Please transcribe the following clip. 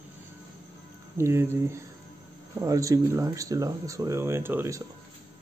ये जी RGB lights जला के सोए हुए हैं चौधरी साहब।